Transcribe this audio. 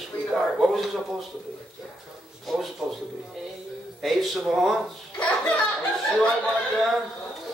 What was it supposed to be? What was it supposed to be? Ace of Hearts? Are you sure about that?